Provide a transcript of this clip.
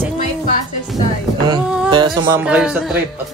May passes tayo. Kaya sumama kayo sa trip at